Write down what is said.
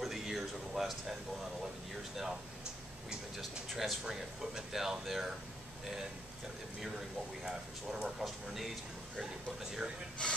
Over the years, over the last 10, going on 11 years now, we've been just transferring equipment down there and kind of mirroring what we have here. So whatever our customer needs, we prepare the equipment here.